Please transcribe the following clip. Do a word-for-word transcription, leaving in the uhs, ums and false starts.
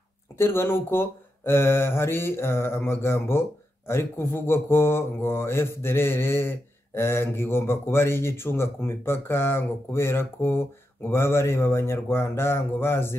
Guterwa n'uko eh, hari eh, amagambo ari kuvugwa ko ngo F D L R eh, ngo igomba kuba ari igicunga ku mipaka, ngo kubera ko ngo baba bareba Abanyarwanda ngo bazi.